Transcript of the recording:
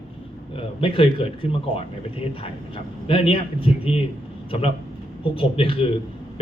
ไม่เคยเกิดขึ้นมาก่อนในประเทศไทยนะครับ และอันเนี้ยเป็นสิ่งที่สำหรับพวกผมเนี่ยคือ